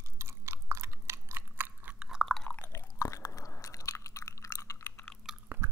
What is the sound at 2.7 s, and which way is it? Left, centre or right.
Chewing, left.